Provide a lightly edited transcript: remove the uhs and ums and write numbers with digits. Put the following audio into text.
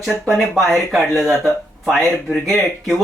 सुरक्षितपणे बाहेर काढलं जातं. फायर ब्रिगेड किंवा